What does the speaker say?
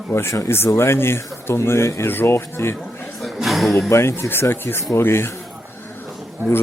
Бачу і зелені тони, і жовті, і голубенькі всякі історії. Дуже.